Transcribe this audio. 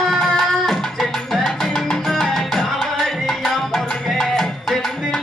சின்ன சின்ன காவடியா முருகே செந்தில்.